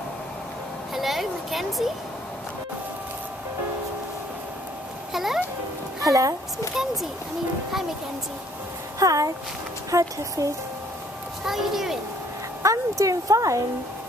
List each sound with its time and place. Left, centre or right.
0.9 s speech: centre
5.1 s a sound: centre
6.0 s speech: right
9.0 s speech: right
11.4 s speech: centre
12.6 s speech: right